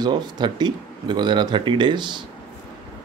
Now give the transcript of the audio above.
Of 30, because there are 30 days.